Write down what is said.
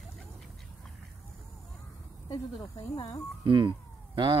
There's a little female.